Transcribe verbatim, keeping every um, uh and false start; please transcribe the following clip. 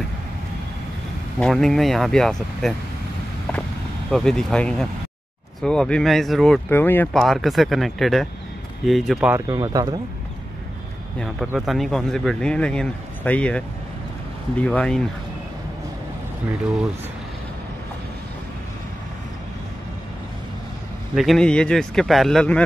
Morning में यहाँ भी आ सकते हैं, तो अभी दिखाएंगे। सो, अभी मैं इस रोड पे हूँ, ये पार्क से कनेक्टेड है। ये जो पार्क में बता रहा था, यहाँ पर पता नहीं कौन सी बिल्डिंग है, लेकिन सही है, डिवाइन मेडोज। लेकिन ये जो इसके पैरेलल में।